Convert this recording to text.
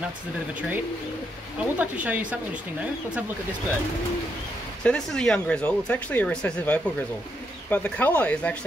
Nuts is a bit of a treat. I would like to show you something interesting though. Let's have a look at this bird. So this is a young grizzle. It's actually a recessive opal grizzle, but the colour is actually